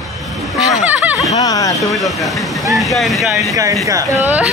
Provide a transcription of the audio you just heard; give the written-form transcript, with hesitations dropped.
हाँ, तुम लोग का इनका इनका इनका इनका। तो।